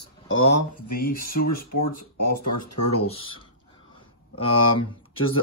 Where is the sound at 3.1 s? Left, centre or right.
Centre.